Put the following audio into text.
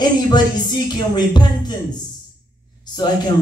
Anybody seeking repentance so I can